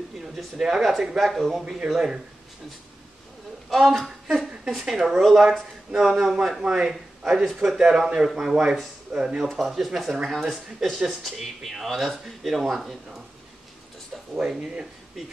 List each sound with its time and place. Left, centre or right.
0.2 s a man's voice: centre
3.7 s a man's voice: centre; by 9.4 s right
9.4 s speech: centre
14.3 s a man's voice: centre